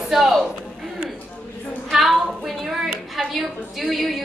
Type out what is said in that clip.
So, how, when you're, have you, do you